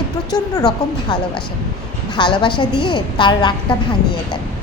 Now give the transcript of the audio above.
প্রচণ্ড রকম ভালোবাসেন, ভালোবাসা দিয়ে তার রাগটা ভাঙিয়ে দেন।